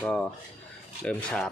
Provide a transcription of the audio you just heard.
ก็ เริ่มฉาบ